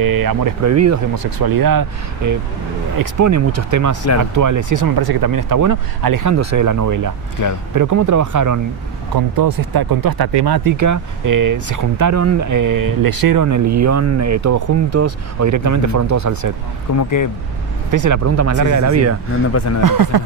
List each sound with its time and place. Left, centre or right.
0.0 s speech: right
7.4 s speech: left
7.7 s speech: right
16.9 s speech: left
17.9 s speech: right
19.5 s speech: left
19.8 s speech: right